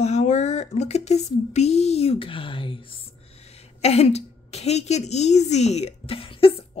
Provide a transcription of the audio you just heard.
Flower. Look at this bee, you guys. And cake it easy. That is